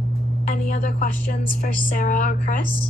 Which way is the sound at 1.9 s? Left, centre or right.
Left.